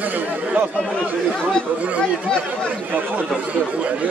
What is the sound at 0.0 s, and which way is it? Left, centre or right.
Speech, right.